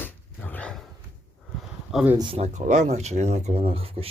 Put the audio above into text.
Dobra. A więc na kolanach, czy nie na kolanach w kościele.